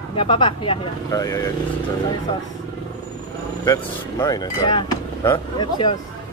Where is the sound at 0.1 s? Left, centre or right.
Centre.